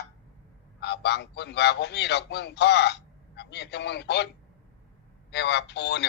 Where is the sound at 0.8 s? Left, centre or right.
Left.